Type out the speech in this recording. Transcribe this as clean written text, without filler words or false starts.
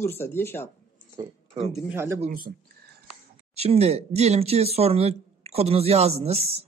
Olursa diye şey yapın. Tamam. İndirilmiş halde bulunsun. Şimdi diyelim ki sorunu, kodunuzu yazdınız.